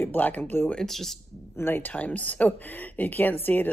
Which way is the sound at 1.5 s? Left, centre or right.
Left.